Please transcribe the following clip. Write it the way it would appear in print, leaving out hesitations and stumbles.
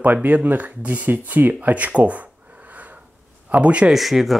Победных 10 очков. Обучающая игра.